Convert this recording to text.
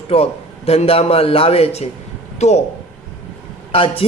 Stock ધંધામાં લાવે છે. તો આ જે